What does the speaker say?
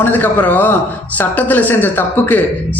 போனதுக்கப்புறம் சட்டத்தில் செஞ்ச தப்புக்கு.